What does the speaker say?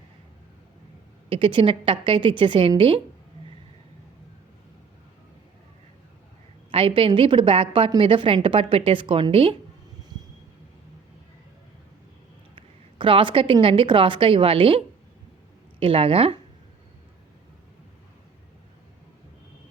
ఇక చిన్న టక్ అయితే ఇచ్చేసేయండి. అయిపోయింది. ఇప్పుడు బ్యాక్ పార్ట్ మీద ఫ్రంట్ పార్ట్ పెట్టేసుకోండి. క్రాస్ కటింగ్ అండి, క్రాస్గా ఇవ్వాలి ఇలాగా.